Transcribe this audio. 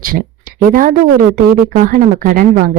ஏதாவது ஒரு தேவைக்காக நம்ம கடன் வாங்க.